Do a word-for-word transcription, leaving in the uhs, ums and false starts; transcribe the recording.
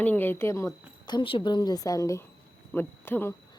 Morning అయితే మొత్తం శుభ్రం చేశాను అండి, మొత్తం.